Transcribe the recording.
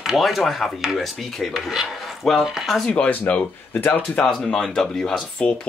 Why do I have a USB cable here? Well, as you guys know, the Dell 2009W has a 4-port